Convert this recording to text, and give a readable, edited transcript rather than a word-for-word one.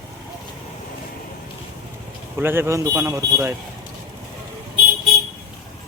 फुलाच्या पण दुकानं भरपूर आहेत.